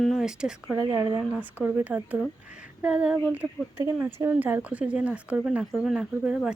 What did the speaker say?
Stage করা, যারা যারা নাচ করবে তার দরুন। যারা যারা বলতে প্রত্যেকে নাচে এবং যার খুশি যে নাচ করবে, না করবে না করবে। এরা।